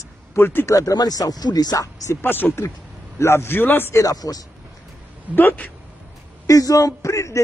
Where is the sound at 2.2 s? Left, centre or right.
Left.